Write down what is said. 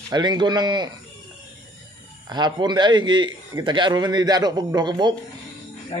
Linggo ng hapon di ay gitagaan ni Dado pag duha ka buok.